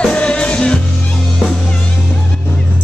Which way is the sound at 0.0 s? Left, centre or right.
Centre.